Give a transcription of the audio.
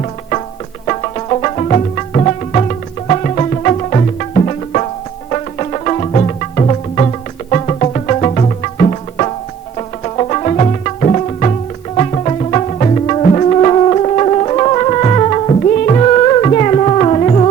ঝিনুক যেমন।